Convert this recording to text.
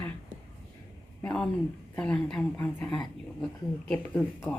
แม่อ้อมกำลังทำความสะอาดอยู่ก็คือเก็บอึก่อน